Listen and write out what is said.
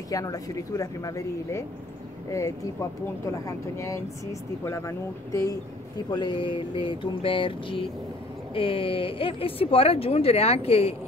Che hanno la fioritura primaverile, tipo appunto la Cantoniensis, tipo la Vanuttei, tipo le Thunbergi, e si può raggiungere anche